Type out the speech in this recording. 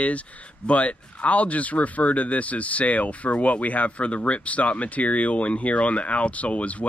Is, but I'll just refer to this as sail for what we have for the ripstop material and here on the outsole as well.